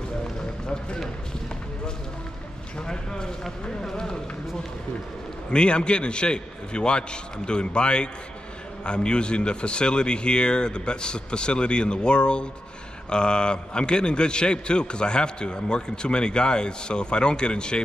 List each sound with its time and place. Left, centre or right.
0.2 s run: centre
2.9 s a man's voice: centre
5.5 s a man's voice: left